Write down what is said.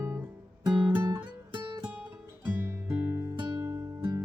(no speech)